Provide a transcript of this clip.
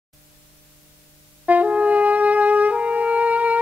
(no speech)